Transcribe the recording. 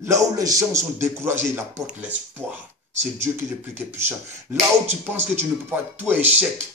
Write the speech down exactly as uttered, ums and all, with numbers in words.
Là où les gens sont découragés, il apporte l'espoir. C'est Dieu qui est plus puissant. Là où tu penses que tu ne peux pas, tout est échec.